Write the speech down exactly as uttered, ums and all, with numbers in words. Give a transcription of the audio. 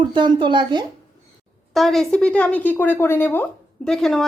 দুর্দান্ত লাগে। তার রেসিপিটা আমি কি করে করে নেব দেখে নেওয়া।